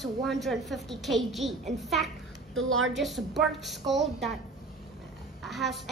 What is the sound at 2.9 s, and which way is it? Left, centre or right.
A woman's voice, centre.